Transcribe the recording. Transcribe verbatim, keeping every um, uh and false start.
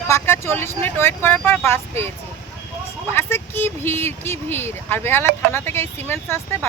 পাক্কা চল্লিশ minute wait করার পর বাস পেয়েছি। বাসে কি ভিড়, কি ভিড়! আর বেহালা থানা থেকে এই সিমেন্টস আসতে।